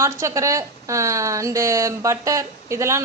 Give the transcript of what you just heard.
நாட்டு சக்கரை and butter இதெல்லாம்.